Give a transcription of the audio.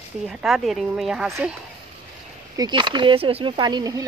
तो ये हटा दे रही हूँ मैं यहाँ से, क्योंकि इसकी वजह से उसमें पानी नहीं।